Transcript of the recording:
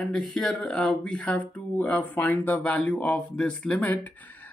And here we have to find the value of this limit.